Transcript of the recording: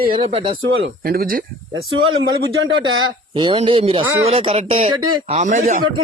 ఏంటి బుజ్జి? ఎస్సీ వాళ్ళు మళ్ళీ బుజ్జి అంటే ఏమండి మీరు ఎస్సీఓలే కరెక్టే. ఆమె.